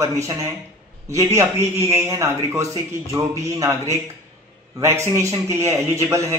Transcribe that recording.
Permission है। ये भी अपील की गई है नागरिकों से कि जो भी नागरिक वैक्सीनेशन के लिए एलिजिबल है।